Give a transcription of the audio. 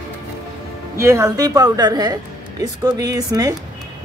ये हल्दी पाउडर है, इसको भी इसमें।